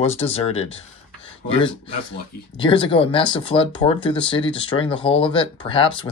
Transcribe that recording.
Was deserted. Well, that's lucky. Years ago, a massive flood poured through the city, destroying the whole of it. Perhaps when